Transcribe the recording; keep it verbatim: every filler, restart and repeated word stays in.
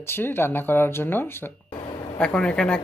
রান্না করার জন্য। এখন এখানে।